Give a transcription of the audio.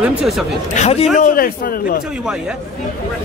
Let me tell you something. How do you know that it's not a law? Let me tell you why, yeah?